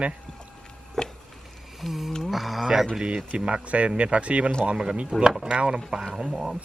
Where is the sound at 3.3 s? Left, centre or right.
Right.